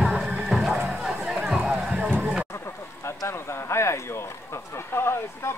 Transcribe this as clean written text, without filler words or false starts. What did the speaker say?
畑野さん早いよ。